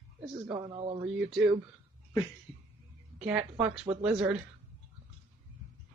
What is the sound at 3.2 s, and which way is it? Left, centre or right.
A woman's voice, centre.